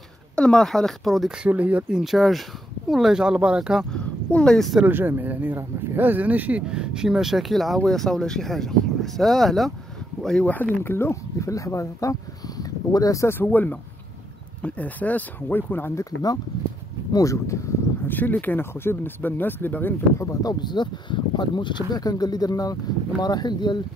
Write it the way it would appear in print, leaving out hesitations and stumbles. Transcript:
المرحلة ال production اللي هي الإنتاج، والله يجعل البركة والله يسر الجميع. يعني راه ما فيهاش يعني شي مشاكل عويصة ولا شي حاجة، ساهله، واي واحد يمكن له يفلح بطاطا. هو الأساس هو الماء، الأساس هو يكون عندك الماء موجود. هادشي اللي كاين اخوتي بالنسبة للناس اللي باغيين يفلحوا بطاطا. بزاف واحد المتتبع كان قال لي درنا المراحل ديال.